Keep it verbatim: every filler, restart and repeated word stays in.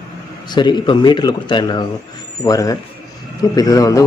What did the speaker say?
சரி, இப்போ மீட்டரில் கொடுத்தா என்ன ஆகும் பாருங்கள். இப்போ இதுதான் வந்து.